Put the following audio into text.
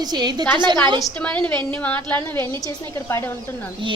కానీ నాకు ఆడ ఇష్టమని నువ్వు ఎన్ని మాట్లాడినా, నువ్వు ఎన్ని చేసినా ఇక్కడ పడి ఉంటున్నాను.